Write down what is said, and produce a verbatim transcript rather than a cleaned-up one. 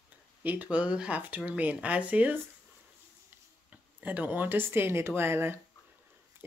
It will have to remain as is. I don't want to stain it while